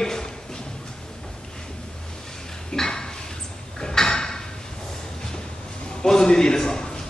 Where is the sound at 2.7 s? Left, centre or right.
Centre.